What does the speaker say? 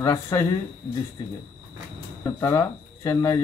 রাজশাহী ডিস্ট্রিক্টের। তারা চেন্নাই।